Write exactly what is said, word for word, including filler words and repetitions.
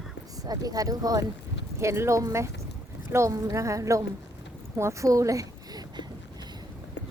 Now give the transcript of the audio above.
สวัสดีค่ะทุกคน เห็นลมไหม ลมนะคะ ลม หัวฟูเลย